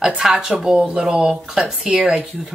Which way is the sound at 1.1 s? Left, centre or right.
Right.